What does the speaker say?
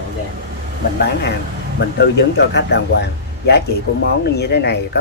Mình bán hàng, mình tư vấn cho khách đàng hoàng. Giá trị của món như thế này.